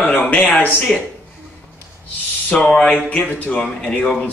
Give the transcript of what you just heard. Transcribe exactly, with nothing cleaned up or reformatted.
No, may I see it? So I give it to him, and he opens.